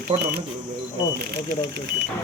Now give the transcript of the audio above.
Reporter ഒന്ന്. Okay okay.